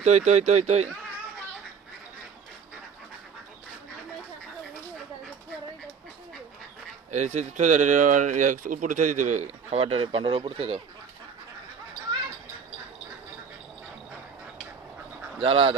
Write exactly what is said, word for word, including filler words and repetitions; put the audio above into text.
তুই তুই তুই তুই এই উপরে থুয়ে দিতে হবে খাবারটা, পান্ডার উপরে থুয়ে দাও। জ্বালা।